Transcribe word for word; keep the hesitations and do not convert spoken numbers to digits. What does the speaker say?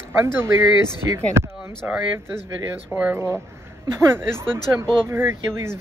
I'm delirious if you can't tell. I'm sorry if this video is horrible. It's the Temple of Hercules.